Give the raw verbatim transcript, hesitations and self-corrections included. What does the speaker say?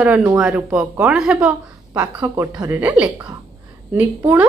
ନୂଆ ରୂପ କ'ଣ ହେବ? ପାଖ କୋଠରୀରେ ଲେଖ। ନିପୁଣ।